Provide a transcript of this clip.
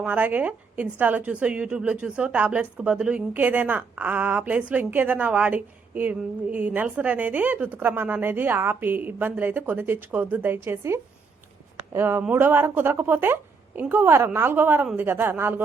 అలాగే ఇన్స్టాలో చూసో యూట్యూబ్లో చూసో టాబ్లెట్స్కి బదులు ఇంకేదైనా ఆ ప్లేస్లో ఇంకేదైనా వాడి ఈ నెలసరి అనేది ఋతుక్రమాన్ని అనేది ఆపి ఇబ్బందులు అయితే కొని తెచ్చుకోవద్దు దయచేసి. మూడో వారం కుదరకపోతే ఇంకో వారం, నాలుగో వారం ఉంది కదా, నాలుగో